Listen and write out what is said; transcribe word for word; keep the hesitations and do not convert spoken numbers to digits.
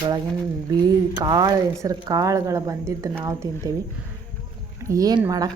ಒಳಗಿನ ಬೀ ಕಾಳು, ಹೆಸ್ರು ಕಾಳುಗಳು ಬಂದಿದ್ದು ನಾವು ತಿಂತೇವೆ. ಏನು ಮಾಡಕ್ಕೆ.